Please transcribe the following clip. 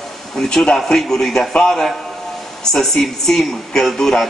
În ciuda frigului de afară, să simțim căldura.